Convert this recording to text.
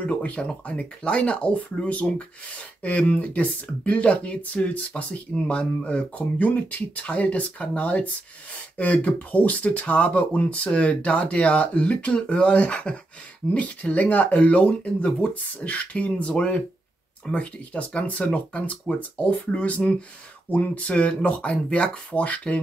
Euch ja noch eine kleine Auflösung des Bilderrätsels, was ich in meinem Community-Teil des Kanals gepostet habe. Und da der Little Earl nicht länger alone in the woods stehen soll, möchte ich das Ganze noch ganz kurz auflösen und noch ein Werk vorstellen.